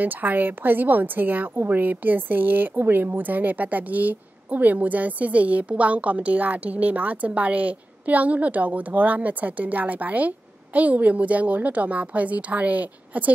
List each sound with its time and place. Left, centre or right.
0.0 s a woman's voice: right